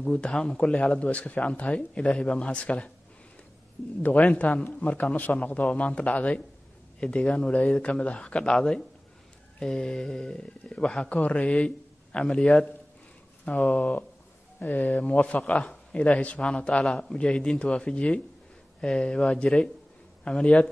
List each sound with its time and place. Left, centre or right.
0.0 s speech: left
4.0 s speech: left
13.5 s speech: left